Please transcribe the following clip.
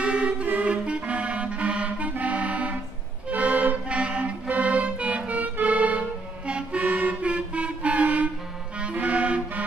(no speech)